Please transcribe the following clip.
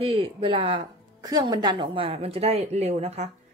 ที่เวลาเครื่องมันดันออกมา มันจะได้เร็วนะคะ